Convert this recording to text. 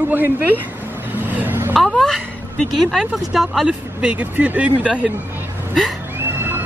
Wohin will. Aber wir gehen einfach, ich glaube, alle Wege führen irgendwie dahin.